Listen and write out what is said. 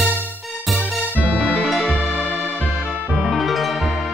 (no speech)